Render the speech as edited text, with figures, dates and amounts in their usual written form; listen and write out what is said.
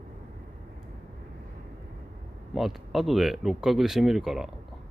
まあ、後で六角で締めるから。